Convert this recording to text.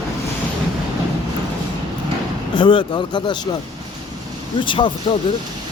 Evet arkadaşlar, 3 haftadır.